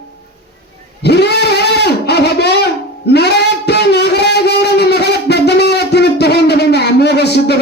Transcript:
ಹಿರಿಯರು ಹೇಳು. ಹೌದು. ನರಹಟ್ಟಿ ನಾಗರಾಜಗೌಡನ ಮಗಳ ಪದ್ಮಾವತಿನ ತಗೊಂಡು ಬಂದ ಅಮೋಘ ಸಿದ್ಧ.